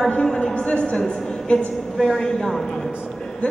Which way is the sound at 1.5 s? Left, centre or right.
Left.